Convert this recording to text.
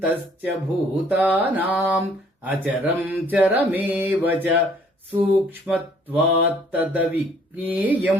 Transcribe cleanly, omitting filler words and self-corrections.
తశ్చ భూతానాం అచరం చరమేవ చ సూక్ష్మత్వాత్ తదవిజ్ఞేయం.